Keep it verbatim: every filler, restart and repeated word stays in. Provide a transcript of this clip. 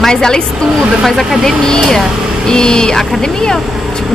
Mas ela estuda, faz academia. E academia, tipo,